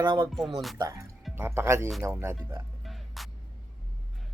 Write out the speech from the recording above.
Na wag pumunta. Napakalinaw na, di ba?